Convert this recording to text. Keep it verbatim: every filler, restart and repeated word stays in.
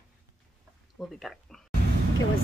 We'll be back. It was.